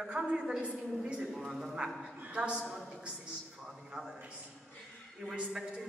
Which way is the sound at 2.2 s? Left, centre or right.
Right.